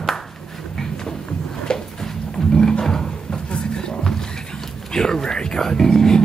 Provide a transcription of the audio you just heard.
You're very good.